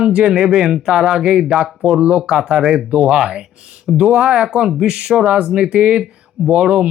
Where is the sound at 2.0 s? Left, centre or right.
Right.